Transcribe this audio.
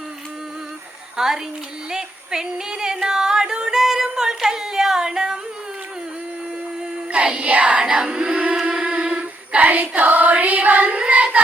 അറിഞ്ഞില്ലേ പെണ്ണിനെ നാടുണരുമ്പോൾ കല്യാണം. കല്യാണം കളിത്തോഴി വന്ന്.